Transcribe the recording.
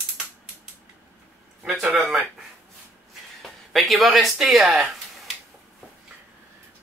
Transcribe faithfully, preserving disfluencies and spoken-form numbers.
Mettre ça là demain. Fait qu'il va rester à.